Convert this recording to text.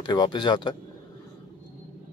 फिर वापस जाता है।